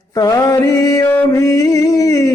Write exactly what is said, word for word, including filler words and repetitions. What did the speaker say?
তারি অভি।